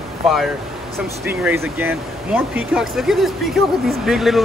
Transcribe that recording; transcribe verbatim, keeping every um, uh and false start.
Fire. Some stingrays again. More peacocks. Look at this peacock with these big little